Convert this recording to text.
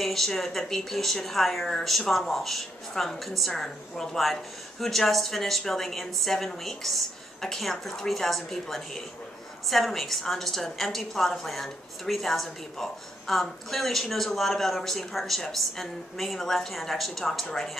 That BP should hire Chevonne Walsh from Concern Worldwide, who just finished building in 7 weeks a camp for 3,000 people in Haiti. 7 weeks on just an empty plot of land, 3,000 people. Clearly she knows a lot about overseeing partnerships and making the left hand actually talk to the right hand.